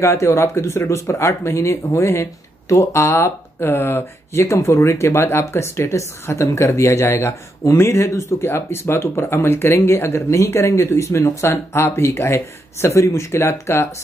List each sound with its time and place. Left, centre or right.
0.0 s speech: left